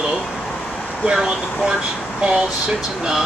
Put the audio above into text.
Where on the porch Paul sits and